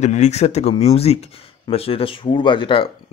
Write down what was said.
লিরিক্সের থেকেও মিউজিক বা সেটা সুর বা যেটা।